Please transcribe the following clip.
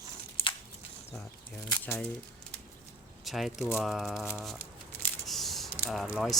เดี๋ยวใช้ตัว100